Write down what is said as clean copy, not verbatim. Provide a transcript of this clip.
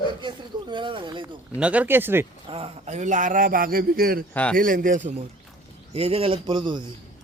केसरी दोन वेळा झालेला आहे तो. नगर केसरी. हा, अयो लारा बागे बिगर. हा. फेल आहे त्या समोर, याच्या गलत परत होती.